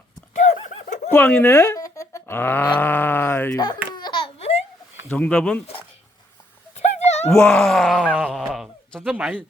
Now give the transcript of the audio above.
꽝이네? 아, 이거 정답은 와, 사탕 많이.